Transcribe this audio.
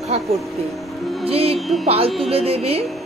করতে, যে একটু পাল তুলে দেবে।